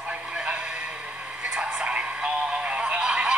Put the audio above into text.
去传送的。哦。